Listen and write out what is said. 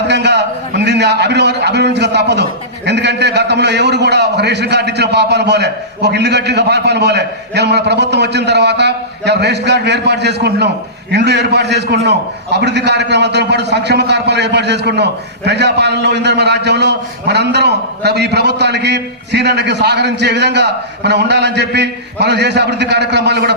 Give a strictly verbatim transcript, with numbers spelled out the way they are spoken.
అధికంగా దీన్ని అభివృ అభివృద్ధిగా తప్పదు. ఎందుకంటే గతంలో ఎవరు కూడా ఒక రేషన్ కార్డు ఇచ్చిన పాపాలు పోలే, ఒక ఇల్లు కట్టిన పాపాలు పోలే. ఇలా మన ప్రభుత్వం వచ్చిన తర్వాత ఇలా రేషన్ కార్డు ఏర్పాటు చేసుకుంటున్నాం, ఇండ్లు ఏర్పాటు చేసుకుంటున్నాం, అభివృద్ధి కార్యక్రమాలతో పాటు సంక్షేమ కార్యక్రమాలు ఏర్పాటు చేసుకుంటున్నాం. ప్రజాపాలనలో, ఇందిరమ్మ రాజ్యంలో మనందరం ఈ ప్రభుత్వానికి, సీనన్నకి సహకరించే విధంగా మనం ఉండాలని చెప్పి మనం చేసే అభివృద్ధి కార్యక్రమాలు కూడా.